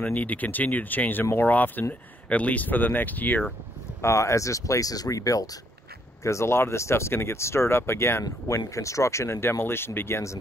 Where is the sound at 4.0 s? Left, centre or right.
Left.